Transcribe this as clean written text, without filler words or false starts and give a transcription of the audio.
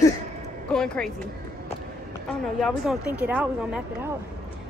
Going crazy. I don't know, y'all. We gonna think it out. We gonna map it out.